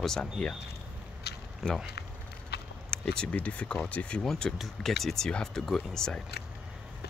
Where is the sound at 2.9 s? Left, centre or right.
Centre.